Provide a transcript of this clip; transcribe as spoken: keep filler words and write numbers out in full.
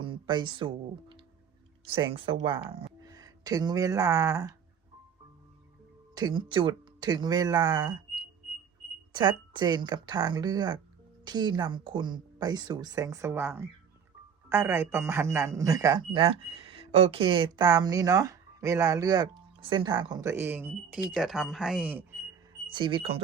ไปสู่แสงสว่าง ถึงเวลา ถึงจุดถึงเวลา ชัดเจนกับทางเลือกที่นำคุณไปสู่แสงสว่าง อะไรประมาณนั้นนะคะนะ โอเค ตามนี้เนาะเวลาเลือกเส้นทางของตัวเองที่จะทำให้ชีวิตของตัว